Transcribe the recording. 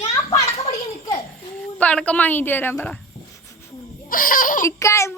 പടക്കം വാങ്ങിയിട്ട് വരാൻ പറ. ഇക്ക.